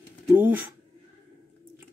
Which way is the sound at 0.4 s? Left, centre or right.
Centre.